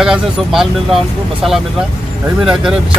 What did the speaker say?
जगह से सब माल मिल रहा उनको, मसाला मिल रहा, कहीं भी ना करे।